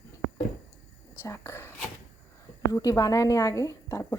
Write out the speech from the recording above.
যাক, রুটি বানায় নি আগে, তারপর।